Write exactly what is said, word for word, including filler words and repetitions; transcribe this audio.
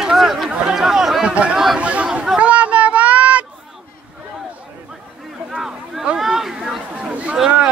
Come on there, Bots! Oh.